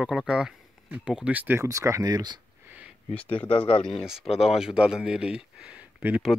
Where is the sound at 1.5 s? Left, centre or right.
Right.